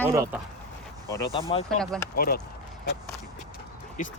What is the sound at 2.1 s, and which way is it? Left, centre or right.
Speech, left.